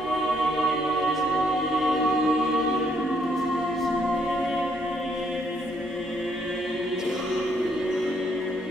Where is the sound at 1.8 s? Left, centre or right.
Centre.